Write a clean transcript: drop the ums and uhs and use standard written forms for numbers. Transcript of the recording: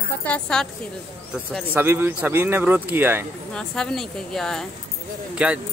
50-60 के। तो सभी ने विरोध किया है? हाँ, सब नहीं किया है। क्या?